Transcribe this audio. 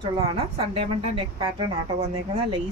ഉള്ളതാണ്. Sunday Monday neck pattern ആട്ടോ വന്നേക്കുന്നത്. ലേസ്.